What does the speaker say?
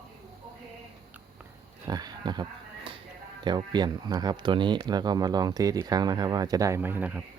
นะครับ เดี๋ยวเปลี่ยนนะครับตัวนี้แล้วก็มาลอง test อีกครั้งนะครับ ว่าจะได้ไหมนะครับ